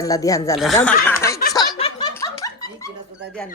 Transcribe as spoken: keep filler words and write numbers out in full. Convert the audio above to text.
ध्यान झालं जाऊ दे. एकीला सुद्धा ध्यान.